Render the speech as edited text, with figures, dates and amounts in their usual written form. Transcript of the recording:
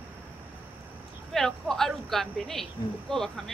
Kubera ko ari ubwa mbere, ubwoba kamwe.